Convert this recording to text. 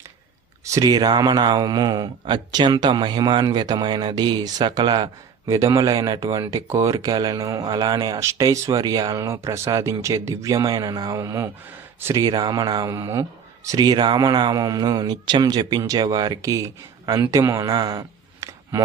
శ్రీరామనామము అత్యంత మహిమాన్వితమైనది. సకల విధములైనటువంటి కోరికలను అలానే అష్టైశ్వర్యాలను ప్రసాదించే దివ్యమైన నామము శ్రీరామనామము. శ్రీరామనామమును నిత్యం జపించే వారికి అంతిమమున.